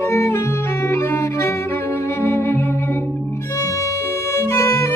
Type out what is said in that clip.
(no speech)